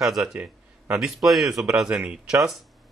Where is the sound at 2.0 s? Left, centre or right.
Centre.